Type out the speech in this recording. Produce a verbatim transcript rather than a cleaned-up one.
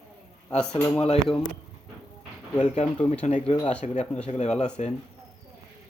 আসসালামু আলাইকুম, welcome to Mithun agro. আশা করি আপনারা সকলে ভালো আছেন।